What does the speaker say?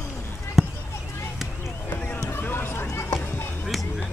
Busy, man.